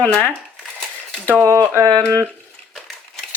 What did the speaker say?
Do.